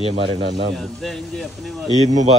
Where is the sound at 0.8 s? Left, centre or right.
Centre.